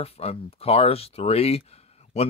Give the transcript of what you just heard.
From Cars 3 when